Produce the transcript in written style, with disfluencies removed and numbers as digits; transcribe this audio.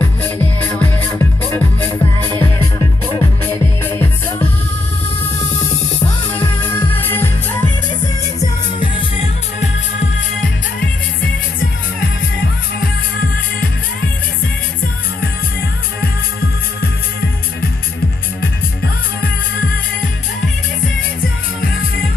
Me now and I hold me fine and I hold me, baby, it's alright, baby, said it's alright, alright, baby, said it's alright, alright, baby, said it's alright, alright, alright, baby, said it's alright.